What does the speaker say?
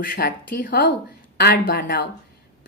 পুরুষার্থী হও আর বানাও।